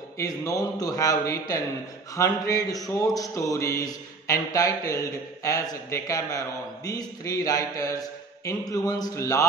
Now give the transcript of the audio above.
is known to have written 100 short stories entitled as Decameron. These three writers influenced